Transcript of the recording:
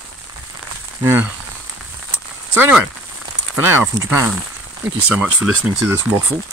Yeah. So anyway, for now, from Japan, thank you so much for listening to this waffle.